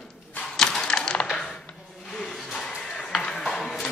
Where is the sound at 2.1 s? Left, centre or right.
Centre.